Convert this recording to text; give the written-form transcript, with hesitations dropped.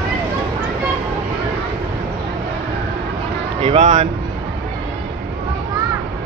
Ivan.